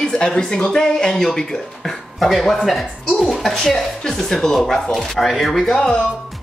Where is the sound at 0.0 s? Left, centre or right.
Centre.